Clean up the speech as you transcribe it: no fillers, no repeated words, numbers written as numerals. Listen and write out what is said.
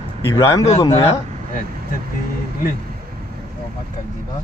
Biraz İbrahim de ılımlı ya. Evet, tedbirli olmak galiba.